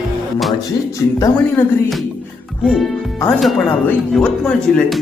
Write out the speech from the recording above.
माझी चिंतामणी नगरी. हो, आज आपण आलोय यवतमाळ जिल्ह्यातील.